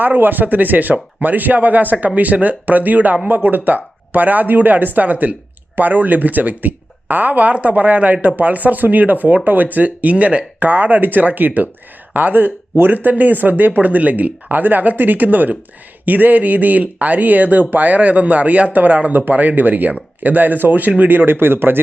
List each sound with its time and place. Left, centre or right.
0.0 s speech: right
21.1 s speech: right